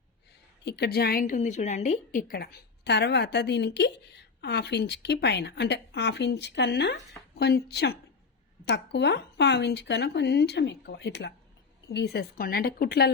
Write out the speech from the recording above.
ఇక్కడ జాయింట్ ఉంది చూడండి ఇక్కడ. తర్వాత దీనికి హాఫ్ ఇంచ్కి పైన, అంటే హాఫ్ ఇంచ్ కన్నా కొంచెం తక్కువ, పావు ఇంచ్ కన్నా కొంచెం ఎక్కువ ఇట్లా గీసేసుకోండి. అంటే కుట్ల.